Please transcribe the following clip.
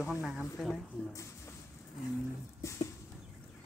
ห้องน้ำใช่ไหม ห้องน้ำ อืม